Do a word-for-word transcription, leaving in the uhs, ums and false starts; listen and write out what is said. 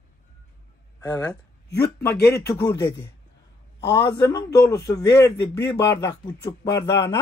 Evet. Yutma, geri tükür dedi. Ağzımın dolusu verdi bir bardak buçuk bardağına.